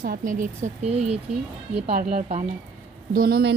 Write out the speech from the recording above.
साथ में देख सकते हो ये चीज़, ये पार्लर पान है, दोनों मैंने।